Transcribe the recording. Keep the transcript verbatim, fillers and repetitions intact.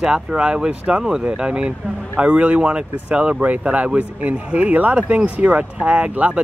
After I was done with it. I mean, I really wanted to celebrate that I was in Haiti. A lot of things here are tagged.